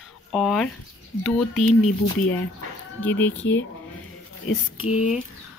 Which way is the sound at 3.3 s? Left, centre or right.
Left.